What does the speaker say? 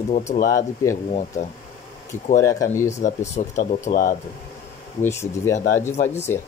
Do outro lado e pergunta que cor é a camisa da pessoa que está do outro lado. O Exu de verdade vai dizer.